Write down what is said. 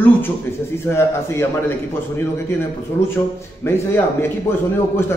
Lucho, que así se hace llamar el equipo de sonido que tiene, el profesor Lucho, me dice, ya, mi equipo de sonido cuesta